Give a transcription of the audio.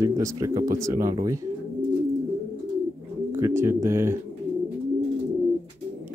Zic despre căpățâna lui, cât e de